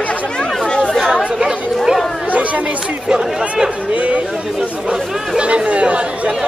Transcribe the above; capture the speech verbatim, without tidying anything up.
J'ai jamais eu déjà un sommeil. J'ai jamais su faire une grasse matinée, j'ai jamais su, même euh, jamais.